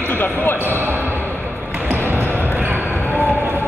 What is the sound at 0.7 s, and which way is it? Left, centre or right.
Basketball bounce, right.